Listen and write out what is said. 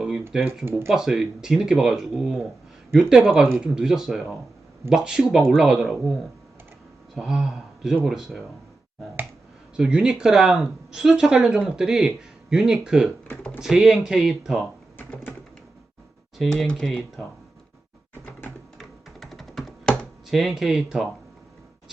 내가 좀 못 봤어요. 뒤늦게 봐가지고 요때 봐가지고 좀 늦었어요. 막 치고 막 올라가더라고. 그래서 아, 늦어버렸어요. 그래서 유니크랑 수소차 관련 종목들이 유니크, JNK 히터, JNK 히터, JNK 히터.